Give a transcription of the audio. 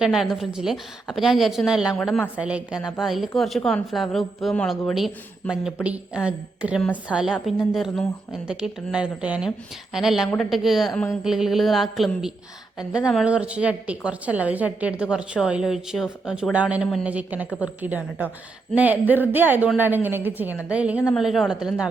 ഉണ്ടായിരുന്നു ഫ്രിഡ്ജിൽ. അപ്പോൾ ഞാൻ വിചാരിച്ചു എന്നാൽ എല്ലാം കൂടെ മസാല വയ്ക്കാന്ന്. അപ്പോൾ അതിൽ കുറച്ച് കോൺഫ്ലവർ, ഉപ്പ്, മുളക് പൊടി, മഞ്ഞൾപ്പൊടി, ഗരം മസാല, പിന്നെന്തായിരുന്നു എന്തൊക്കെ ഇട്ടിട്ടുണ്ടായിരുന്നു കേട്ടോ ഞാൻ. അതിനെല്ലാം കൂടെ ഇട്ട് കിളികിളി ആ ക്ലിമ്പി. എന്നിട്ട് നമ്മൾ കുറച്ച് ചട്ടി, കുറച്ചല്ല ഒരു ചട്ടി എടുത്ത് കുറച്ച് ഓയിൽ ഒഴിച്ച് ചൂടാവണതിന് മുന്നേ ചിക്കനൊക്കെ പെറുക്കിയിടുകയാണ് കേട്ടോ. ധൃതി ആയതുകൊണ്ടാണ് ഇങ്ങനെയൊക്കെ ചെയ്യണത്. ഇല്ലെങ്കിൽ നമ്മളൊരു ഓളത്തിലും.